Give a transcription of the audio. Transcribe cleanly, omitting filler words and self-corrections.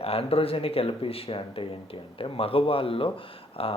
Androgenic alopecia అంటే ఏంటి అంటే మగవాళ్ళలో.